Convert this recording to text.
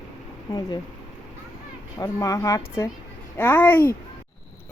ওই যে ওর মা হাঁটছে। এই।